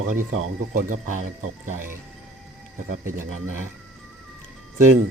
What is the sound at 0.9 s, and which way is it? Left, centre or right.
Speech, right.